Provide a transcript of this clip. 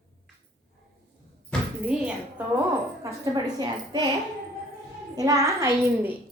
ఇది ఎంతో కష్టపడి చేస్తే ఇలా అయ్యింది.